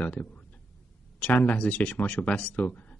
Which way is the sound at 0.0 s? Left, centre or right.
Left.